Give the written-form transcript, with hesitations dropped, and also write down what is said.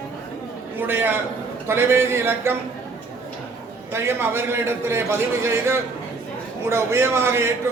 உங்களுடைய தொலைபேசி இலக்கம் தையும் அவர்களிடத்திலே பதிவு செய்து உங்களுடைய உபயமாக ஏற்று.